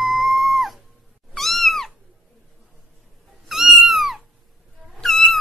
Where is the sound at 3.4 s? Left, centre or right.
Centre.